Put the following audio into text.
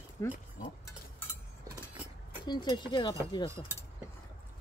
응? 어? 신체 시계가 바뀌셨어.